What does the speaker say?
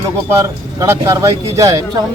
लोगों पर कड़क कार्रवाई की जाए।